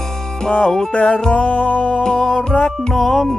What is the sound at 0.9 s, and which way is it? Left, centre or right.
Music, left.